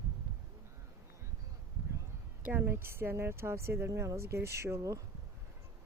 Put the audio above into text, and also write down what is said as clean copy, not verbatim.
Gelmek isteyenlere tavsiye ederim. Yalnız geliş yolu.